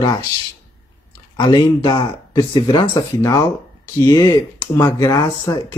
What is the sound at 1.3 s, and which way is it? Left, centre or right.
Speech, centre.